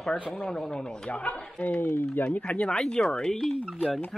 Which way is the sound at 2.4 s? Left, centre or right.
Left.